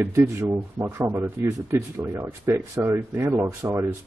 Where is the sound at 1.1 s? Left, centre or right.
Right.